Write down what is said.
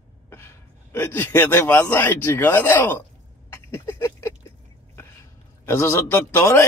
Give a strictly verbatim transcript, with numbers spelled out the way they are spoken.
¿Qué te pasa, chico? Esos son tostones.